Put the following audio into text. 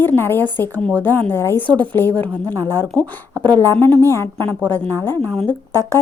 நிறையா சேர்க்கும் போது அந்த ரைஸோட ஃப்ளேவர் வந்து நல்லாயிருக்கும். அப்புறம் லெமனுமே ஆட் பண்ண போகிறதுனால நான் வந்து தக்காளி.